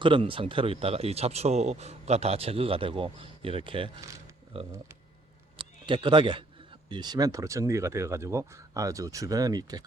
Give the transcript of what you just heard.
그런 상태로 있다가 이 잡초가 다 제거가 되고 이렇게 깨끗하게 이 시멘트로 정리가 되어 가지고 아주 주변이